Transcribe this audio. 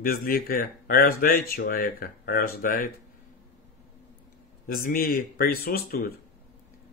Безликая. Рождает человека? Рождает. Змеи присутствуют?